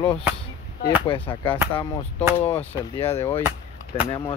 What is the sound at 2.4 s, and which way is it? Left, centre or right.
Speech, centre.